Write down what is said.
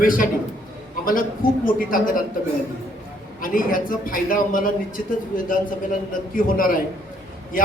प्रवेशाने आम्हाला खूप मोठी ताकद आत्ता मिळाली आणि याचा फायदा आम्हाला निश्चितच विधानसभेला नक्की होणार आहे. या.